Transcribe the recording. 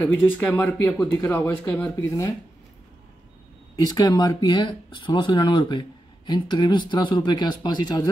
अभी जो इसका MRP आपको दिख रहा होगा, इसका MRP कितना है? इसका MRP है 1699 रुपये, यानी तकरीबन 1700 रुपये के आसपास ये चार्जर।